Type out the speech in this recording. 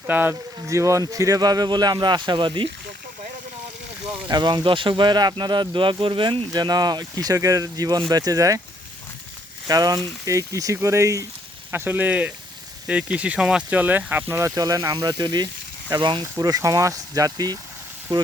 তার জীবন ফিরে পাবে বলে আমরা আশাবাদী। এবং দর্শক ভাইয়েরা, আপনারা দোয়া করবেন যেন কৃষকের জীবন বেঁচে যায়, কারণ এই কৃষি করেই আসলে এই কৃষি সমাজ চলে। আপনারা চলেন, আমরা চলি, এবং পুরো সমাজ, জাতি, পুরো।